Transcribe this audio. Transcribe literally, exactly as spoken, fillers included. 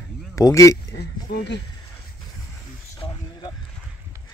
보기. 보기. 감사합니다.